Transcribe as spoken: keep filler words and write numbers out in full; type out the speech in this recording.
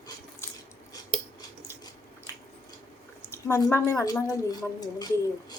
มันบ้างไม่มันบ้างก็ดีมันหมูมันดีอยู่